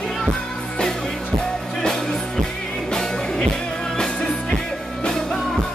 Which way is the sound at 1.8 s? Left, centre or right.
Centre.